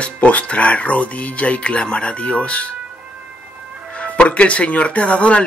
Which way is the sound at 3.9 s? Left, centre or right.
Left.